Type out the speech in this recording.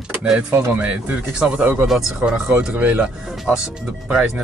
Nee, het valt wel mee. Natuurlijk, ik snap het ook wel dat ze gewoon een grotere willen als de prijs net